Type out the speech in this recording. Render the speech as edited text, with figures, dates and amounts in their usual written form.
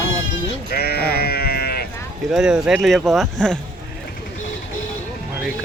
ఈరోజు రేట్లు చెప్పవా మరి?